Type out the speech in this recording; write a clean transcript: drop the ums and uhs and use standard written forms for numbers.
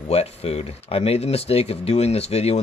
Wet food. I made the mistake of doing this video in